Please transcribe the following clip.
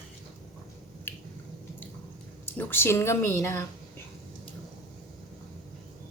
ลูกชิ้นก็มีนะคะ